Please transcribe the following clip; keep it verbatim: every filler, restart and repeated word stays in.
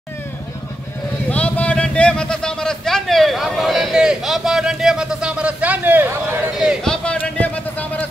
కాపాడండి మత సామరస్యాన్ని, కాపాడండి మత సామరస్యాన్ని, కాపాడండి మత సామరస్యాన్ని.